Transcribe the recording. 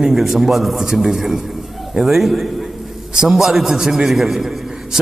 நீங்கள் சம்பாதித்து சென்றீர்கள்? எதை சம்பாதித்து சென்றீர்கள்?